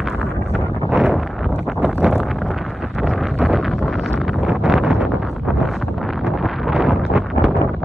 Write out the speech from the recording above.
(no speech)